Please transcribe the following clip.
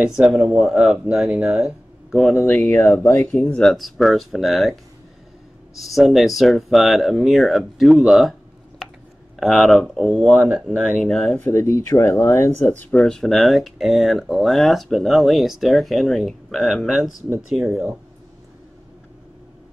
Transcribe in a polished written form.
7 of 99. Going to the Vikings, that's Spurs Fanatic. Sunday Certified Ameer Abdullah out of 199 for the Detroit Lions, that's Spurs Fanatic. And last but not least, Derrick Henry, immense material.